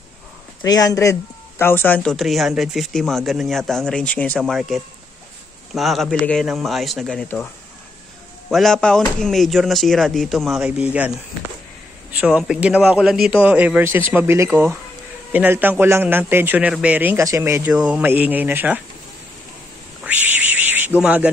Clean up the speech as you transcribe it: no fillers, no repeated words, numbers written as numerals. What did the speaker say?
300,000 to 350, mga ganun yata ang range ngayon sa market. Makakabili kayo ng maayos na ganito. Wala pa akong naging major na sira dito, mga kaibigan. So ang ginawa ko lang dito ever since mabili ko, pinalitan ko lang ng tensioner bearing kasi medyo maingay na siya. Gumagano.